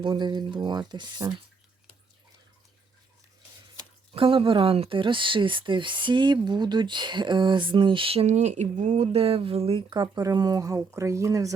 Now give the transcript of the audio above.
Буде відбуватися. Колаборанти, рашисти, всі будуть знищені, і буде велика перемога України.